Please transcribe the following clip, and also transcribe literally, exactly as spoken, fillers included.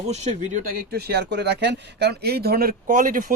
অবশ্যই ভিডিওটাকে একটু শেয়ার করে রাখেন, কারণ এই ধরনের কোয়ালিটি।